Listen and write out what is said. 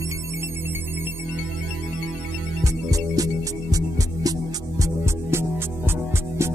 (no speech)